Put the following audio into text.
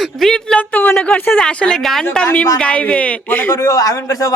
বিপ্লব তো মনে করছে যে আসলে গানটা মিম গাইবে। মনে করবি আমি করছি।